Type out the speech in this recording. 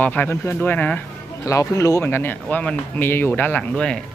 ออภัยเพื่อนๆด้วยนะ เราเพิ่งรู้เหมือนกันเนี่ยว่ามันมีอยู่ด้านหลังด้วย